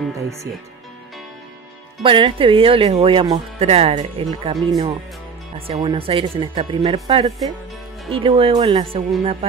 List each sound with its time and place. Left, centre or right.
0.2 s speech: centre
2.0 s speech: centre
5.7 s speech: centre